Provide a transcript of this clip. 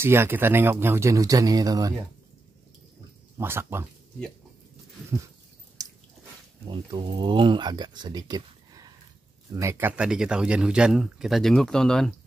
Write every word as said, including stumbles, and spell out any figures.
Iya, kita nengoknya hujan-hujan ini teman-teman. Iya. Masak bang. Iya. Untung agak sedikit nekat tadi kita hujan-hujan, kita jenguk teman-teman.